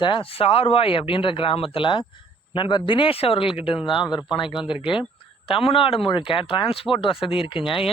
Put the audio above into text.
சார்வாய் அப்படின்ற கிராமத்தில் நண்பர் தினேஷ் அவர்கள்கிட்ட இருந்து தான் விற்பனைக்கு வந்திருக்கு. தமிழ்நாடு முழுக்க டிரான்ஸ்போர்ட் வசதி இருக்குங்க.